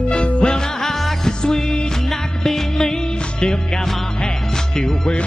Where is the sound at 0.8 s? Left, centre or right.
Centre.